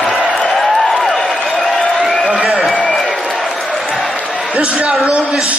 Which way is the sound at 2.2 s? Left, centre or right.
Centre.